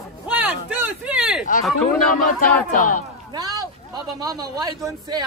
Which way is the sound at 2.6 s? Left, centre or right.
Left.